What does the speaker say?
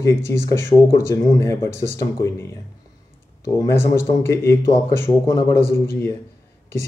कि एक चीज़ का शौक़ और जुनून है, बट सिस्टम कोई नहीं है। तो मैं समझता हूँ कि एक तो आपका शौक़ होना बड़ा ज़रूरी है किसी।